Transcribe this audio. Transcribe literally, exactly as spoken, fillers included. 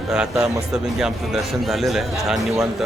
तर आता मस्तपैकी आमचं दर्शन झालेलं आहे, छान निवांत.